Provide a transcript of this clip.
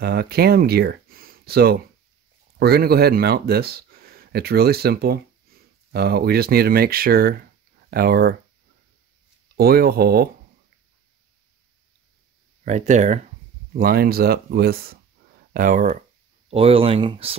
cam gear. So we're going to go ahead and mount this. It's really simple. We just need to make sure our oil hole right there lines up with our oiling.